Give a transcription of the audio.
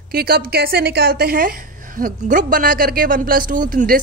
कि कब कैसे निकालते हैं, ग्रुप बना करके 1 + 2।